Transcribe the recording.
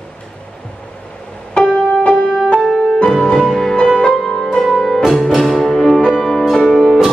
(no speech)